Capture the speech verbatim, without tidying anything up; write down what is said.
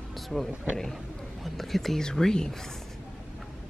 It's really pretty. Well, look at these wreaths.